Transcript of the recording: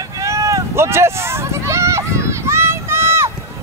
Look, Jess!